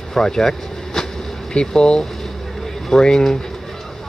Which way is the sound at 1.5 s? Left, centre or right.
Centre.